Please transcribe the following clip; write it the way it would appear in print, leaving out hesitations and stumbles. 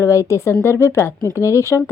જળવાય તે સંદર્ભે પ્રાથમિક નિરીક્ષણ.